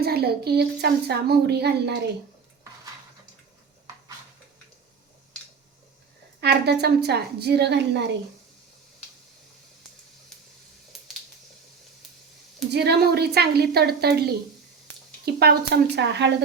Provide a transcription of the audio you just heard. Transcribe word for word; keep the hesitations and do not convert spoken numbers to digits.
झालं की एक चमचा मोहरी घालणार आहे. अर्धा चमचा जिरं घालणार आहे. जिरं मोहरी चांगली तडतडली की पाव चमचा हळद.